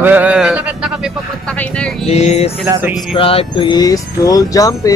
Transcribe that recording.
Naglalakad na kami papunta kay Nari. Please subscribe to his Full Jumping.